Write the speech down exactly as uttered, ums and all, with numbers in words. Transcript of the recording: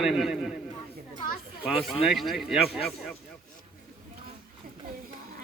Pass. Next F.